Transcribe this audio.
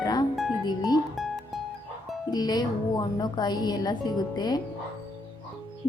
ಇದ್ದೀವಿ. ಇಲ್ಲೇ ಹೂವು, ಹಣ್ಣು, ಕಾಯಿ ಎಲ್ಲ ಸಿಗುತ್ತೆ.